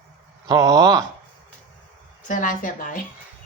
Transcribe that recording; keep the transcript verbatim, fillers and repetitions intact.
หอ ใส่ลายแสบหลาย